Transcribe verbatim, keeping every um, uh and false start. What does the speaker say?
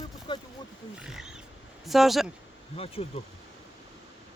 Випускати у воду, то і все. Сажа. Ну а що здохне?